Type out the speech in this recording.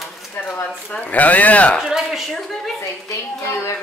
Got a lot of stuff. Hell yeah. Do you like your shoes, baby? Say thank you.